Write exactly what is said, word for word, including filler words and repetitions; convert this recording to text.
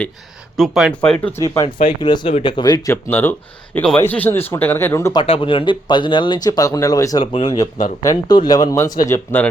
Two point five to three point five కిలోస్గా వీటి యొక్క wait చెప్తున్నారు. ఇక వయసు విషయం తీసుకుంటే కనుక రెండు పట్టా పుంజులు అండి. పది నెలల నుంచి పదకొండు నెలల వయసు గల పుంజులు చెప్తున్నారు. Ten to eleven మంత్స్గా చెప్తున్నారు.